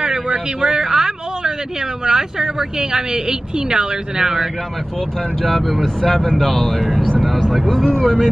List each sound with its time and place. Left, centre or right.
0.0 s vehicle: right
2.0 s speech: right
5.4 s speech: centre
7.8 s speech: left